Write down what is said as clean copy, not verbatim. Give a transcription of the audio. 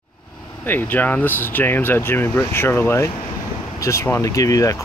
Hey John, this is James at Jimmy Britt Chevrolet. Just wanted to give you that